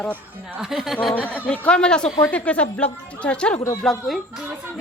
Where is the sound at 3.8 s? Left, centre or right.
Centre.